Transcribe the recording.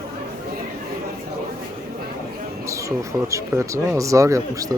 Sofa Petra zar yapmışlar.